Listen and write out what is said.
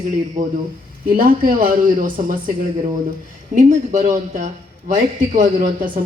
ಇರ್ಬೋದು, ಇಲಾಖೆವಾರು ಇರೋ ಸಮಸ್ಯೆಗಳಿಗಿರ್ಬೋದು, ನಿಮಗೆ ಬರುವಂಥ ವೈಯಕ್ತಿಕವಾಗಿರುವಂಥ.